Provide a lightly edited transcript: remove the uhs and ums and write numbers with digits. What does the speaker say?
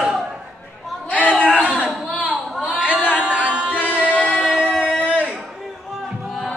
Edan. Wow. Edan anjing.